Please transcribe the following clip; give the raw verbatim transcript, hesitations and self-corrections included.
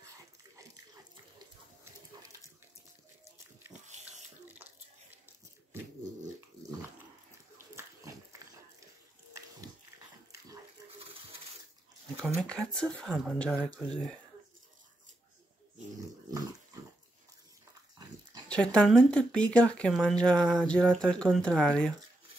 Ma come cazzo fa a mangiare così? Cioè, è talmente pigra che mangia girata al contrario.